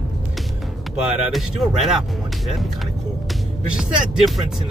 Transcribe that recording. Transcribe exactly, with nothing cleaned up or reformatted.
But uh, they should do a red apple one too. That'd be kind of cool. There's just that difference in